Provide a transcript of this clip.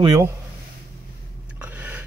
Wheel.